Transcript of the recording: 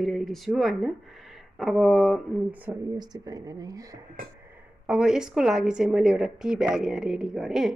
गइरहेकी छु हैन। अब सरी, यस्तो पाइँदैन यहाँ। अब यसको लागि चाहिँ मैले एउटा टी ब्याग यहाँ रेडी गरेँ।